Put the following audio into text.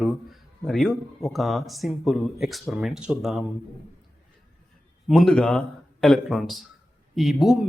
మరియు ఒక simple experiment చూద్దాం. ముందుగా ఎలక్ట్రాన్స్. ఈ భూమి.